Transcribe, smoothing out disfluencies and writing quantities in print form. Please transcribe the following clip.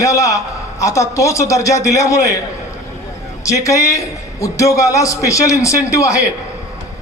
जिल्ह्याला आता तोच दर्जा दिल्यामुळे जे काही उद्योगाला स्पेशल इन्सेंटिव्ह आहेत.